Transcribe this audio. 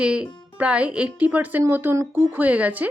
প্রায় 80% মতন কুক হয়ে গেছে।